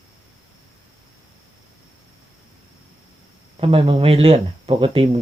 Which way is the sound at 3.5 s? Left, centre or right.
Right.